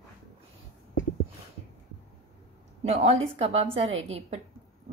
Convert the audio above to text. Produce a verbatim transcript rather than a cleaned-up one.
Now all these kebabs are ready, but